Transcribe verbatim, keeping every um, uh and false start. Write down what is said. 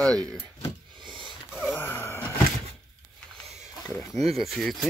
You. Uh, gotta move a few things.